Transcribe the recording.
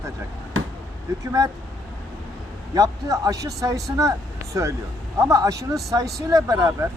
Artacak. Hükümet yaptığı aşı sayısını söylüyor. Ama aşının sayısıyla beraber